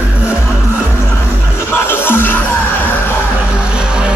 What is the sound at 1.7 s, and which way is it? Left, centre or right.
Music, left.